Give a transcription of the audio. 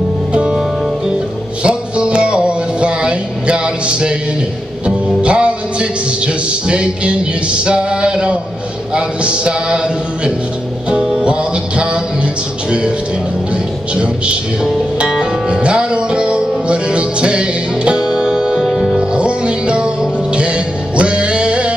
Fuck the law if I ain't got a say in it. Politics is just staking your side on either side of a rift, while the continents are drifting away to jump ship. And I don't know what it'll take. I only know it can't wait.